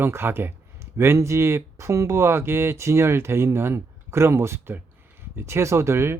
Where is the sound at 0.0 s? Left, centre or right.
Right.